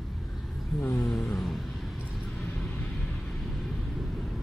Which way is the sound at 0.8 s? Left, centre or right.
Left.